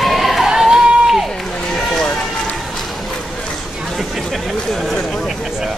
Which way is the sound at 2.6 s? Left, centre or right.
Centre.